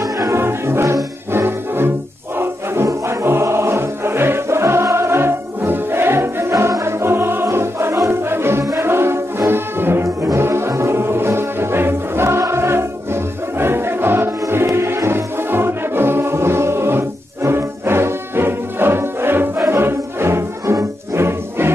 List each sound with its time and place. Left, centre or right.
0.0 s music: right
0.4 s music: right
1.3 s brass instrument: right
2.3 s music: right
8.8 s brass instrument: right
10.2 s music: right